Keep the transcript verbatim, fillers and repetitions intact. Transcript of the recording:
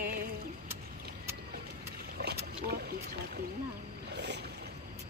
Ua.